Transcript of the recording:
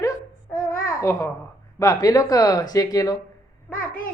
ઓહો, બાફેલો કે શેકેલો? બાફેલો.